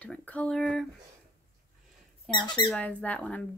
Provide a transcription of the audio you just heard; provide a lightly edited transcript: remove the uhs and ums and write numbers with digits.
Different color. And I'll show you guys that when I'm